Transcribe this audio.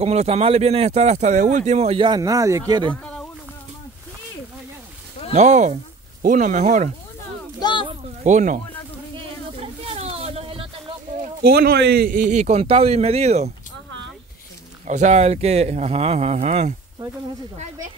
Como los tamales vienen a estar hasta de último, ya nadie quiere. No, uno mejor. Dos. Uno. Yo prefiero los elotes locos. Uno y contado y medido. Ajá. O sea, el que... Ajá. ¿Sabe qué necesita?